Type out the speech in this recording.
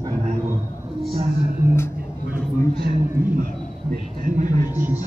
Canaiolo, xa dân cư và được ngụy trang bí mật để tránh máy bay trinh sát.